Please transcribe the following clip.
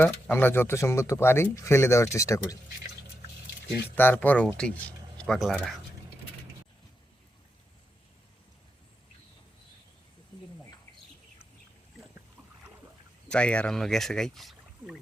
আমরা যত সম্ভব পারি ফেলে দেওয়ার চেষ্টা করি, কিন্তু তারপর উঠি পাগলারা। চাই আর অন্য গেছে গাই।